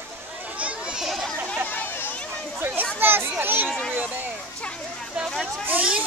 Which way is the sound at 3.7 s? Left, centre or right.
Centre.